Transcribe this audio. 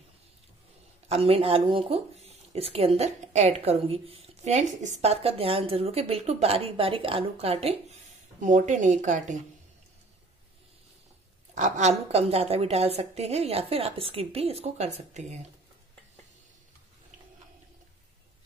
अब मैं इन आलूओं को इसके अंदर ऐड करूंगी। फ्रेंड्स, इस बात का ध्यान जरूर कि बिल्कुल बारीक बारीक आलू काटें, मोटे नहीं काटें। आप आलू कम ज़्यादा भी डाल सकते हैं या फिर आप स्किप भी इसको कर सकते हैं।